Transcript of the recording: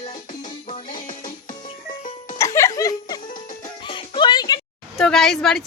তো গাইস বাড়ি।